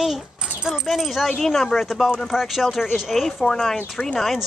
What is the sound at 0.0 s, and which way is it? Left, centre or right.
Keys jangling, centre.